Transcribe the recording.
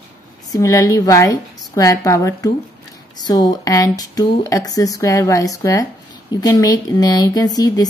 Similarly y square power 2. So and 2x square y square. You can see this.